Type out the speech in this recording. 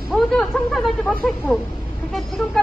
모두 청산하지 못했고 그게 지금까지.